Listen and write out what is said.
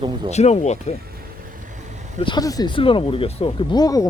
너무 좋아. 지나온 것 같아. 근데 찾을 수 있을려나 모르겠어. 그 무화과.